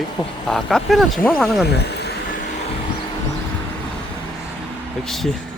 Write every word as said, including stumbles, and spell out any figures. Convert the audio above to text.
있고, 아, 카페는 정말 많은 것 같네. 역시.